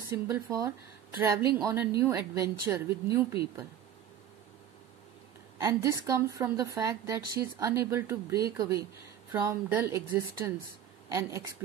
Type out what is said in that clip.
Symbol for traveling on a new adventure with new people. And this comes from the fact that she is unable to break away from dull existence and